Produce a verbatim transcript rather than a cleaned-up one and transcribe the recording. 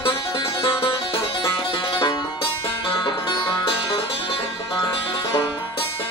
(no speech)